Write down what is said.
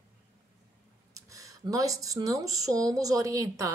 Nós não somos orientados.